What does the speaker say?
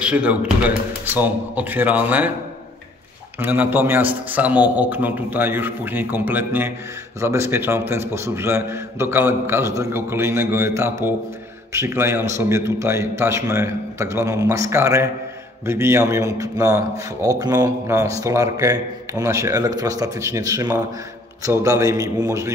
Szydeł, które są otwieralne. Natomiast samo okno tutaj już później kompletnie zabezpieczam w ten sposób, że do każdego kolejnego etapu przyklejam sobie tutaj taśmę, tak zwaną maskarę, wybijam ją na okno, na stolarkę, ona się elektrostatycznie trzyma, co dalej mi umożliwia.